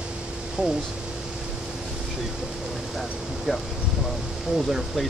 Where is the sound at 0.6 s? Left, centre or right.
Right.